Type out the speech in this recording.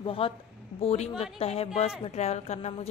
बहुत बोरिंग लगता है बस में ट्रैवल करना मुझे।